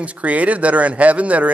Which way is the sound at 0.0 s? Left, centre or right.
Right.